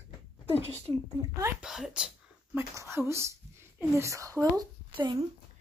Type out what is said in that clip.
The interesting thing, I put my clothes in this little thing.